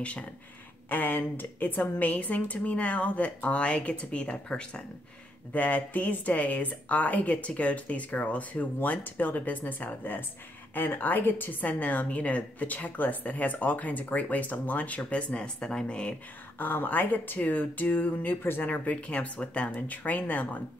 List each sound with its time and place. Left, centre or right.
0.8 s a woman's voice: left
5.5 s a woman's voice: left
16.5 s a woman's voice: left
18.7 s a woman's voice: left